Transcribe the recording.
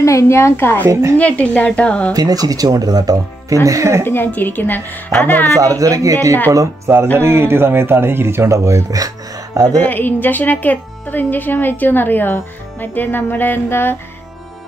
ഞാൻ കരഞ്ഞിട്ടില്ല കേട്ടോ. പിന്നെ ചിരിച്ചുകൊണ്ടിരുന്നു കേട്ടോ. പിന്നെ ഞാൻ ചിരിക്കുന്ന സർജറി കയറ്റിയപ്പോഴും സർജറി കയറ്റിയ സമയത്താണ് ഈ ചിരിച്ചോണ്ടാ പോയത്. അത് ഇഞ്ചക്ഷനൊക്കെ എത്ര ഇഞ്ചക്ഷൻ വെച്ചു എന്നറിയോ? മറ്റേ നമ്മുടെ എന്താ.